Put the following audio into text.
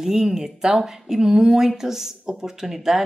Linha e tal, e muitas oportunidades.